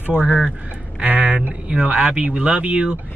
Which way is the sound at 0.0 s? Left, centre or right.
Right.